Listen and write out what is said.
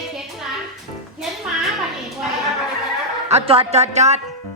เข็นหลานเข็นหมามานี่ไว้ เอาจอดจอดจอด